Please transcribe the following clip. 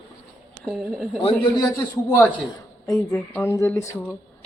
অঞ্জলি আছে, শুভ আছে। এই যে অঞ্জলি, শুভ।